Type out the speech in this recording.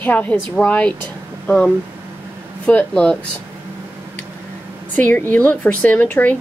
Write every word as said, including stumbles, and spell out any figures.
How his right um, foot looks. See, you you look for symmetry.